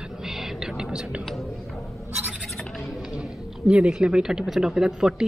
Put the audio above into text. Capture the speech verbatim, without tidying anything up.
Thirty percent off. ये देख लें भाई, thirty percent off के साथ फोर्टी।